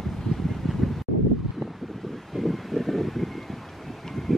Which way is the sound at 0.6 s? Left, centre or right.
Centre.